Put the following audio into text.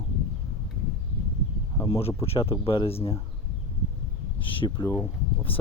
А може, початок березня щіплював. Все.